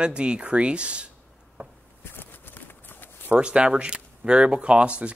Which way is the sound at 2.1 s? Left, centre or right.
Left.